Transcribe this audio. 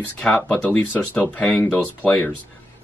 Cap, but the Leafs are still paying those players.